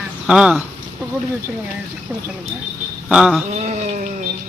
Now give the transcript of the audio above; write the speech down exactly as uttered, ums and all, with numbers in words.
ஆ. கூட்டி போய் சொல்லுங்கள், கூட சொல்லுங்கள். ஆ.